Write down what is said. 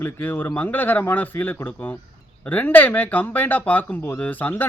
உங்களுக்கு ஒரு மங்களகரமான ஃபீலை கொடுக்கும். ரெண்டையுமே கம்பைண்டாக பார்க்கும்போது சந்தன.